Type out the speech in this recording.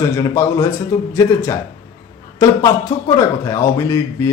জন্য পাগল হয়েছে, তো যেতে চায়। তাহলে পার্থক্যটা কোথায়? আওয়ামী লীগ,